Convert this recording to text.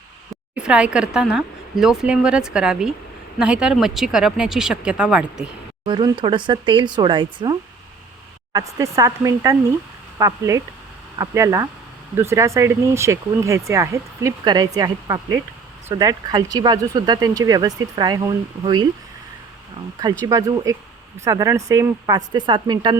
Fry करताना low फ्लेमवरच करावी, नाहीतर मच्छी करपण्याची शक्यता वाढते. वरून थोडंसं तेल सोडायचं. 5 ते 7 मिनिटांनी पापलेट आपल्याला दुसऱ्या साईडनी शेकवून घ्यायचे आहेत. फ्लिप करायचे आहेत पापलेट, सो that खालची बाजूसुद्धा त्यांची व्यवस्थित फ्राय होईल. खालची बाजू एक साधारण सेम 5 ते 7 मिनिटांना.